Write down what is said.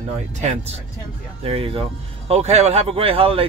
10th. 10th, yeah. There you go. Okay, well, have a great holiday.